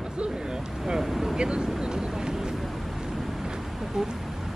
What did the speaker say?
あ、そうなの？うん。土下座してる。ここ。